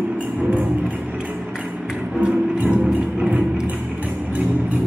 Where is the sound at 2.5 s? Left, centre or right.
Right.